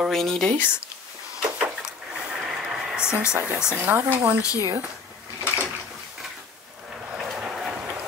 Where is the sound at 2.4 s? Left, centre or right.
Centre.